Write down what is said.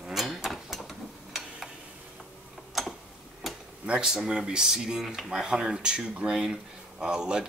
Next, I'm going to be seating my 102 grain lead